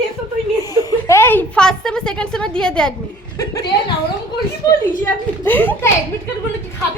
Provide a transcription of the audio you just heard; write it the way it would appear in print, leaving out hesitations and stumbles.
এই first সেমে second সেমে দিয়ে they admit. দে না, ওরকম করিস। বলিস? অ্যাডমিট কার্ড গুলো কি খাবে?